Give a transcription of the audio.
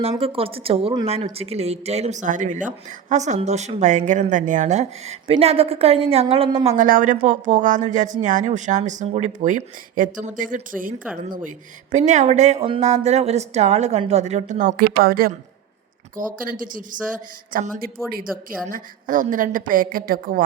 നമുക്ക് കുറച്ച് ചോറുണ്ണാൻ ഉച്ചയ്ക്ക് ലേറ്റായാലും സാരമില്ല, ആ സന്തോഷം ഭയങ്കരം തന്നെയാണ്. പിന്നെ അതൊക്കെ കഴിഞ്ഞ് ഞങ്ങളൊന്ന് മംഗലാപുരം പോകാമെന്ന് വിചാരിച്ച് ഞാനും ഉഷാ മിസ്സും കൂടി പോയി. എത്തുമ്പോഴത്തേക്ക് ട്രെയിൻ കടന്നുപോയി. പിന്നെ അവിടെ ഒന്നാന്തരം ഒരു സ്റ്റാള് കണ്ടു. അതിലോട്ട് നോക്കിയപ്പോൾ അവർ കോക്കനട്ട് ചിപ്സ്, ചമ്മന്തിപ്പൊടി ഇതൊക്കെയാണ്. അത് ഒന്ന് രണ്ട് പാക്കറ്റൊക്കെ.